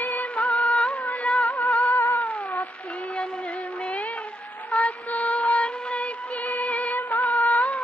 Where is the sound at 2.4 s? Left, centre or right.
Left.